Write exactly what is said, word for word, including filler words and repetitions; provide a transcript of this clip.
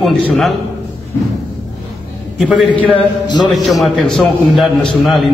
Incondicional. E para ver que não chama a atenção à comunidade nacional.